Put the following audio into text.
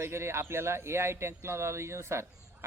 वगैरे आपल्याला AI टेक्नॉलॉजीनुसार.